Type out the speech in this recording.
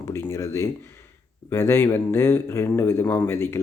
அப்படிங்கிறது. விதை வந்து ரெண்டு விதமாக விதைக்கலாம்.